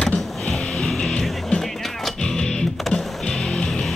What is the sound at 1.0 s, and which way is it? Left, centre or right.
Music, left.